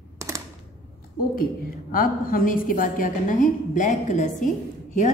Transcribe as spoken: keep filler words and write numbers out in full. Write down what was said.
Okay, अब हमने इसके बाद क्या करना है, ब्लैक कलर से हेयर।